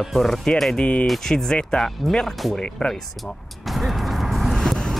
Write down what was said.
Portiere di CZ Mercuri, bravissimo.